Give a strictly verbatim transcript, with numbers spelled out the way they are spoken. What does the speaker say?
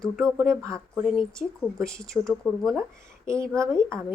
দুটো করে ভাগ করে নিচ্ছি, খুব বেশি ছোট করব না। এইভাবেই আমি।